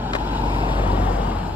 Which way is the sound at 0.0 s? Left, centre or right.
Centre.